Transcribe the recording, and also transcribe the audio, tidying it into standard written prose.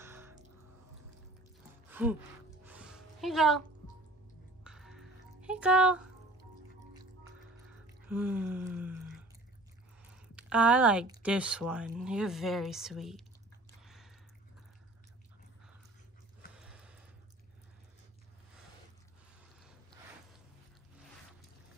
Here you go. Here you go. I like this one. You're very sweet.